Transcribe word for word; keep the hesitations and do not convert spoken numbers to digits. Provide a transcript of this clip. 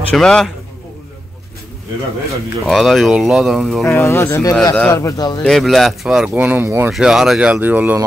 Kimə? Ada yolladan, yoldan yesinlər də. Evlət var, qonum, qonşu hara gəldi yoldan.